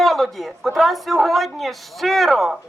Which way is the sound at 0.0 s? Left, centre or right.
Centre.